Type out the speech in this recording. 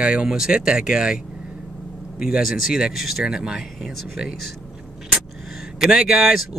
I almost hit that guy. You guys didn't see that because you're staring at my handsome face. Good night, guys.